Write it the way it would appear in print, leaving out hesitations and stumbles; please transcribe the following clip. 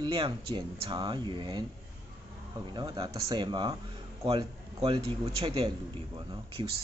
量检查员ဟုတ်ပြီနော်ဒါ10မှာ quality ကို check တဲ့လူတွေပေါ့နော်။ QC။